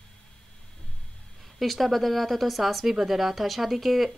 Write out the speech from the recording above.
रिश्ता बदल रहा था तो सास भी बदल रहा था। शादी के।